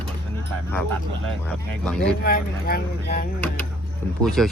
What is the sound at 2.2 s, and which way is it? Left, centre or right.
Speech, left.